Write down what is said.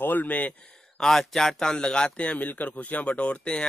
माहौल में आज चार चांद लगाते हैं, मिलकर खुशियां बटोरते हैं।